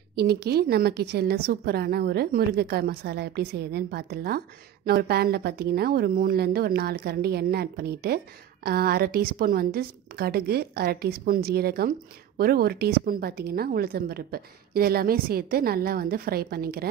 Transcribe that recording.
இன்றைக்கி நம்ம கிச்சனில் சூப்பரான ஒரு முருங்கைக்காய் மசாலா எப்படி செய்யுதுன்னு பார்த்துடலாம். நான் ஒரு பேனில் பார்த்தீங்கன்னா ஒரு 3லேருந்து ஒரு 4 கரண்டி எண்ணெய் ஆட் பண்ணிவிட்டு அரை டீஸ்பூன் வந்து கடுகு, அரை டீஸ்பூன் ஜீரகம், ஒரு டீஸ்பூன் பார்த்தீங்கன்னா உளுத்தம்பருப்பு, இதெல்லாமே சேர்த்து நல்லா வந்து ஃப்ரை பண்ணிக்கிறேன்.